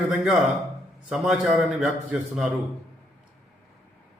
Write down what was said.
విధంగా సమాచారాన్ని వ్యాప్తి చేస్తున్నారు.